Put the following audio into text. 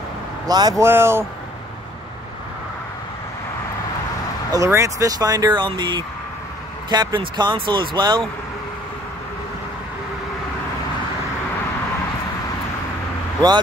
Live well. A Lowrance fish finder on the captain's console as well. Rod